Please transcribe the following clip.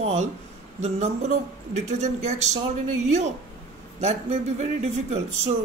All the number of detergent cakes sold in a year. That may be very difficult. So